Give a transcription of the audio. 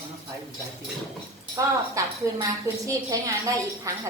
ก็กลับคืนมาคืนชีพใช้งานได้อีกครั้งค่ะ。